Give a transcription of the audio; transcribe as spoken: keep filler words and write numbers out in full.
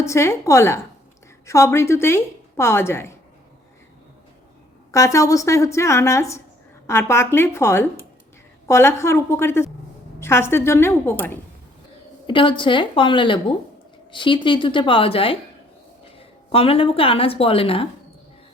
হচ্ছে কলা, সব ঋতুতেই পাওয়া যায়। কাঁচা অবস্থায় হচ্ছে আনাজ আর পাকলে ফল। কলা খাওয়ার উপকারিতা স্বাস্থ্যের জন্য উপকারী। এটা হচ্ছে কমলা লেবু, শীত ঋতুতে পাওয়া যায়। কমলা লেবুকে আনাজ বলে না।